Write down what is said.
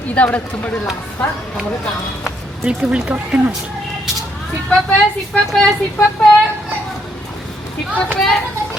ഇതവിടെ എത്തുമ്പോഴുള്ള അവസ്ഥ നമുക്ക് കാണാം. വിളിക്ക് വിളിക്ക്, ഉറക്കെ. സിപ്പപ്പേ, സിപ്പപ്പേ, സിപ്പപ്പേ, സിപ്പപ്പേ.